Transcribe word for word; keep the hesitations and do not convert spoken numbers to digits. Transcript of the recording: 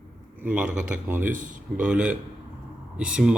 marka takmalıyız. Böyle isim.